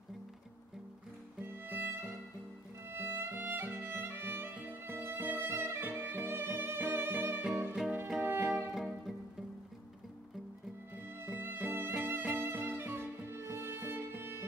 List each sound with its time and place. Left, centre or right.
1.4 s music: right
7.8 s music: centre
8.2 s music: right
8.7 s music: centre
11.1 s music: right